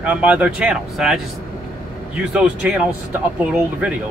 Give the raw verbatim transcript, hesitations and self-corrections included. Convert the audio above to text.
On my other channels, and I just use those channels just to upload older videos.